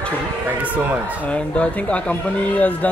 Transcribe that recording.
Thank you so much. And I think our company has done.